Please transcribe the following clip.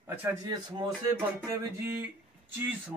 अच्छा जी, ये समोसे बनते हुए जी चीज।